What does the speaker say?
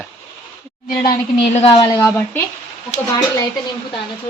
తినడానికి నీళ్ళు కావాలి కాబట్టి ఒక బాటిల్ అయితే నింపుతాను.